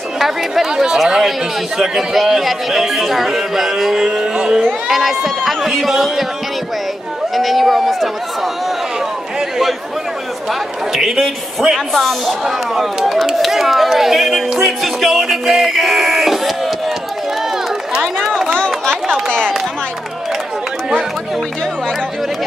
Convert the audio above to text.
Everybody was telling All right, this me is second prize. that you hadn't even started yet. And I said, I'm going to go up there anyway. And then you were almost done with the song. David Fritz. I'm bummed. I'm sorry. David Fritz is going to Vegas. I know. Well, I felt bad. I'm like, what can we do? I don't do it again.